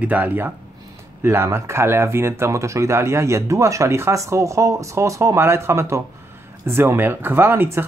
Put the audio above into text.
גדליה. למה? קל להבין את המוטו של גדליה. ידוע שהליכה סחור סחור סחור מעלה את חמתו. זה אומר, כבר אני צריך.